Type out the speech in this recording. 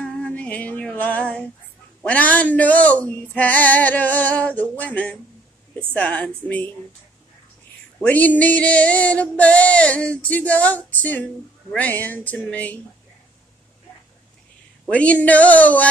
In your life, when I know you've had other women besides me. When you needed a bed to go to, ran to me. When you know I